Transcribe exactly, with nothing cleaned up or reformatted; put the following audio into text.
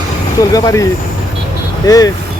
চলবে পারি এ।